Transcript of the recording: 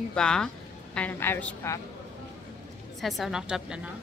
Über einem Irish Pub. Das heißt auch noch Dubliner.